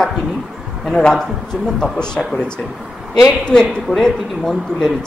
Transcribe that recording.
ডাকিনী যেন রাধুর জন্য তপস্যা করেছেন। একটু একটু করে তিনি মন তুলে নিচ্ছেন।